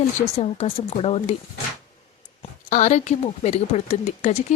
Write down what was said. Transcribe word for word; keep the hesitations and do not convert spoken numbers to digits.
చేసే అవకాశం కూడా ఉంది. ఆరోగ్యము మెరుగుపడుతుంది. గజకి.